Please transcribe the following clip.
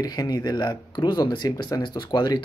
Virgen y de la Cruz, donde siempre están estos cuadritos.